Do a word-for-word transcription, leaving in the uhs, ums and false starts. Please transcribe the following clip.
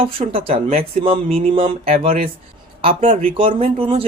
অপশনটা চান, maximum, minimum, average, আপনার রিকোয়ারমেন্ট অনুযায়ী।